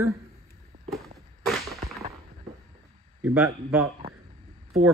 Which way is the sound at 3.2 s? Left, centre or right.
Centre.